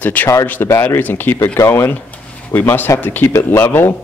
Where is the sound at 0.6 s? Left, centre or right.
Left.